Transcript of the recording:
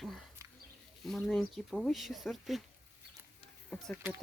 Маленькі повищі сорти. Оце.